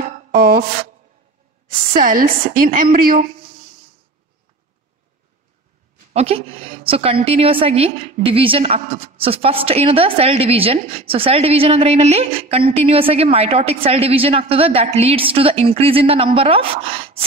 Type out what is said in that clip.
Of cells in embryo. Okay, so continuous ಆಗಿ division ಆಗ್ತದೆ. So first ಏನದ? Cell division. So cell division ಅಂದ್ರೆ ಏನಲ್ಲಿ? Continuous ಆಗಿ mitotic cell division ಆಗ್ತದೆ, that leads to the increase in the number of.